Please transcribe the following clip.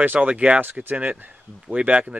Placed all the gaskets in it way back in the